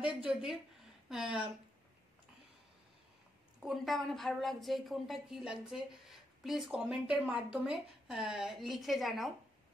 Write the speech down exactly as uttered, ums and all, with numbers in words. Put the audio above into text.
যদি কোনটা মানে ভালো লাগছে, কোনটা কি লাগছে, প্লিজ কমেন্টের মাধ্যমে লিখে জানাও।